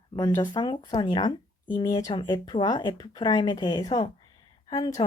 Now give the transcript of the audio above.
먼저 쌍곡선이란 임의의 점 F와 F'에 대해서 한 점